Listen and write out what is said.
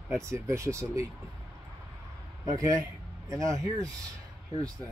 That's the Avischious Elite. Okay, and now here's the